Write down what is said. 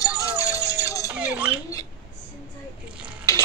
我们现在。